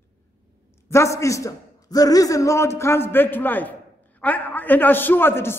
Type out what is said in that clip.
That's Easter. The risen Lord comes back to life and assures the